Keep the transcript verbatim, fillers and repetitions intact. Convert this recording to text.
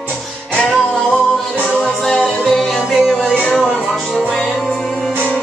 And all I wanna do is let it be and be with you and watch the wind.